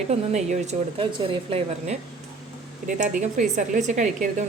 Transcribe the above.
ഒന്ന് നെയ്യ് ഒഴിച്ച് കൊടുക്കുക, ചെറിയ ഫ്ലേവറിന്. പിന്നെ ഇതധികം ഫ്രീസറിൽ വെച്ച് കഴിക്കരുത്.